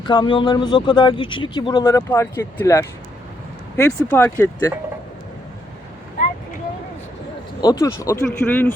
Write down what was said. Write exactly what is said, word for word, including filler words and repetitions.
Kamyonlarımız o kadar güçlü ki buralara park ettiler. Hepsi park etti. Ben küreğin üstüne oturuyorum. Otur, otur küreğin.